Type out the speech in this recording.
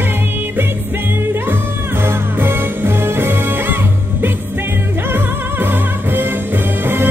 Hey, big spender! Hey, big spender!